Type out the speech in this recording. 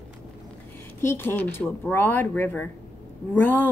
He came to a broad river. "Row!"